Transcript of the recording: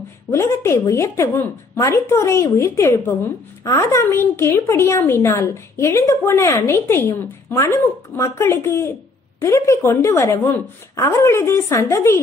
உலகத்தை உயர்த்தவும் மரித்தோரை உயிர்த்தெழுப்பவும் ஆதாமின் கீழ்ப்படியாமையினால் எழுந்து போன அனைத்தையும் மனு மக்களுக்கு திருப்பி கொண்டு வரவும் அவர்களது சந்ததி.